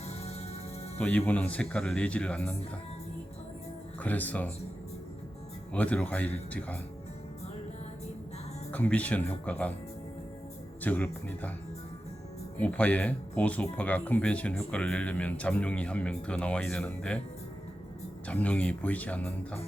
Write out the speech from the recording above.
또 이분은 색깔을 내지를 않는다. 그래서 어디로 가일지가 컨벤션 효과가 적을 뿐이다. 우파의 보수 우파가 컨벤션 효과를 내려면 잠룡이 한 명 더 나와야 되는데 잠룡이 보이지 않는다.